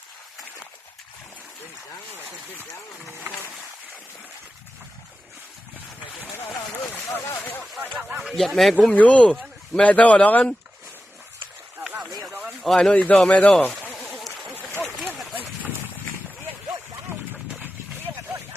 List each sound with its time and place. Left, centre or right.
6.9 s speech: left
7.9 s speech: centre
8.9 s speech: centre
12.6 s speech: centre
14.1 s a sound: centre